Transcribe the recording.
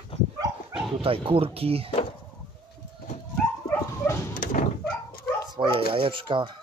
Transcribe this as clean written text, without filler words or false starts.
Tutaj kurki. Swoje jajeczka.